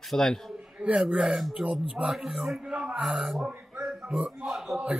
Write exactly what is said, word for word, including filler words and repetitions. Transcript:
For then? Yeah, we, um, Jordan's back, you know, um, but like